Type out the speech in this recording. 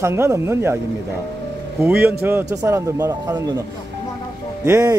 상관없는 이야기입니다. 구의원 저 사람들 말하는 거는. 예.